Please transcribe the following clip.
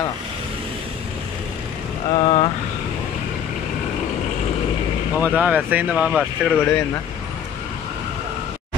මම තමයි වැස්ස හින්දා මම බස් එකට ගොඩ වෙන්න.